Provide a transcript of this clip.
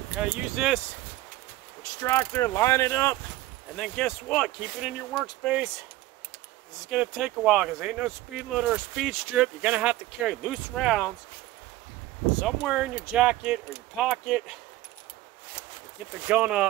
Gotta use this extractor, line it up, and then guess what? Keep it in your workspace. This is gonna take a while because ain't no Speedloader or speed strip. You're gonna have to carry loose rounds somewhere in your jacket or your pocket. Get the gun up.